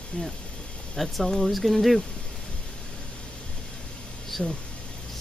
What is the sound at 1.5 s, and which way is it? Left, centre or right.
Speech, centre.